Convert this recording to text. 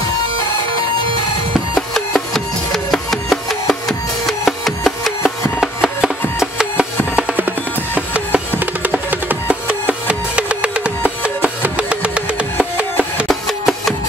(no speech)